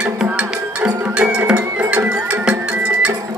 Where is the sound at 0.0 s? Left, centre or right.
Centre.